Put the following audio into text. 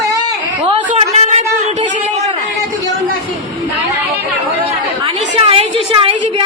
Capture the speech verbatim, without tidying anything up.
हो, सोडणार नाही. पोलीस स्टेशनला करा. तू घेऊन जाशील. आणि शाळेची शाळेची.